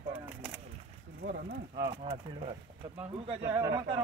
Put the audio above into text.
Silver है ना? हाँ, सिल्वर। कितना?